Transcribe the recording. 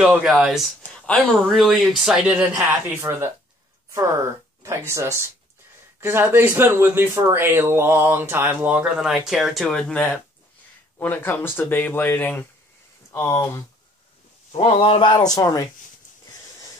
Go, guys. I'm really excited and happy for Pegasus. Because that Bey's been with me for a long time, longer than I care to admit, when it comes to Beyblading. It's won a lot of battles for me.